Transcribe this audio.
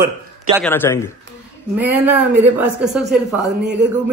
क्या कहना चाहेंगे? मैं ना, मेरे पास कसम से अल्फाज नहीं, अगर कोई।